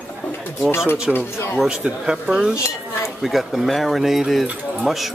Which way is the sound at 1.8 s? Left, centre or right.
Centre.